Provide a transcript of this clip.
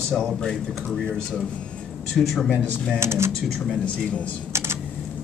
Celebrate the careers of two tremendous men and two tremendous Eagles.